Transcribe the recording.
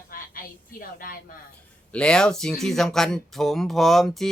นะคะไอ้ที่เราได้มา แล้วสิ่งที่สำคัญผมพร้อมที่